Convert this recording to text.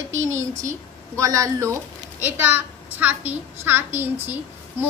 3 ইঞ্চি গলার লো, এটা ছাতি 7 ইঞ্চি।